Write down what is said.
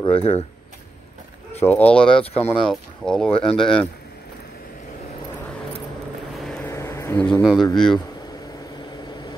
Right here. So all of that's coming out, all the way end to end. There's another view.